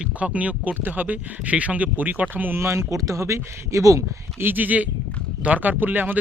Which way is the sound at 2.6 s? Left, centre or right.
Right.